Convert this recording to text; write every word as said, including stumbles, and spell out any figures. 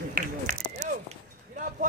Yo, you're not.